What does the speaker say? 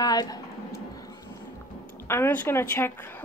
I'm just gonna check.